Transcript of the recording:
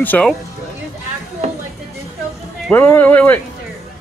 So? Use actual, like the dish soap in there. Wait, wait, wait, wait, wait.